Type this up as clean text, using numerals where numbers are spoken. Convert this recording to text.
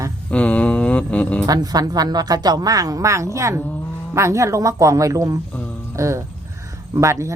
อืมอืมอืม ฝันว่าเขาเจ้ามั่งเฮียน อ๋อ มั่งเฮียนลงมากองไว้ลุม เออ เออ บัดนี้